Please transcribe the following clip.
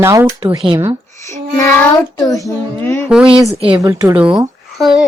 Now to him Now to him who is able to do who